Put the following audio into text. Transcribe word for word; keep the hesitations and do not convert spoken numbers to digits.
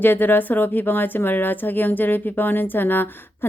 형제들아, 서로 비방하지 말라. 자기 형제를 비방하는 자나.